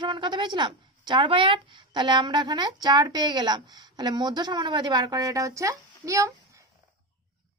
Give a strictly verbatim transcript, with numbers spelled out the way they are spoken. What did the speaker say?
সমান কত পেয়েছিলাম? চার বাই আট। তাহলে আমরা এখানে চার পেয়ে গেলাম। তাহলে মধ্য সমানুপাতি বার করার এটা হচ্ছে নিয়ম।